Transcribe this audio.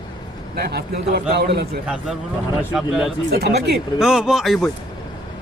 नाही, हसण्यावर वाटतं आवडेल असं. खासदार म्हणून धाराशिव जिल्ह्याची थांबा की. हो, आई बोल.